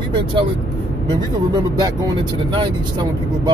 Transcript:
We've been telling, I mean, we can remember back going into the 90s telling people about